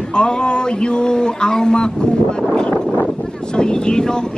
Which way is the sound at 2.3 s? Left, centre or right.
Left.